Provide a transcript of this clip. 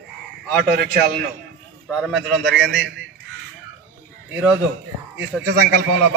Auto రిక్షాలను ప్రారంభించడం జరిగింది. ఈరోజు ఈ స్వచ్ఛ సంకల్పంలో.